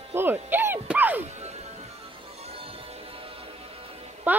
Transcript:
4.